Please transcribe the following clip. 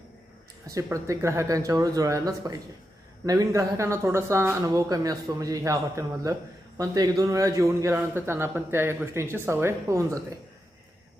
असे प्रत्येक ग्राहकांच्यावर जुळायलाच पाहिजे. नवीन ग्राहकांना थोडासा अनुभव कमी असतो, म्हणजे ह्या हॉटेलमधलं, पण ते एक दोन वेळा जेवून गेल्यानंतर त्यांना पण त्या गोष्टींची सवय होऊन जाते.